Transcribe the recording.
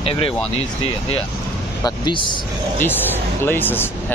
Everyone is there here, but this places.